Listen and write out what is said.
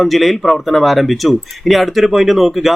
ജില്ലയിൽ പ്രവർത്തനം ആരംഭിച്ചു. ഇനി അടുത്തൊരു പോയിന്റ് നോക്കുക.